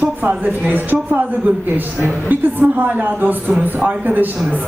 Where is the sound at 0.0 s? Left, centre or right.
Right.